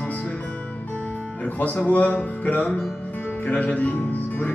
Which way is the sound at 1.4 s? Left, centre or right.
Left.